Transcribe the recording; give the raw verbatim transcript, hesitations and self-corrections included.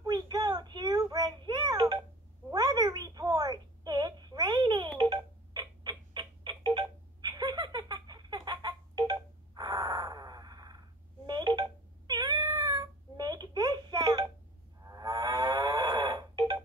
We go to Brazil. Weather report. It's raining. Make make this sound.